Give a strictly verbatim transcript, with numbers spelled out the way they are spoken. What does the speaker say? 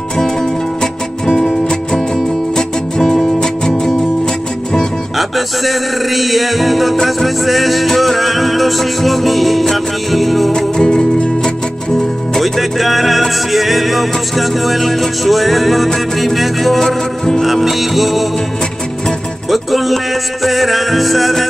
A veces riendo, otras veces llorando, sigo mi camino. Voy de cara al cielo buscando el consuelo de mi mejor amigo. Voy con la esperanza de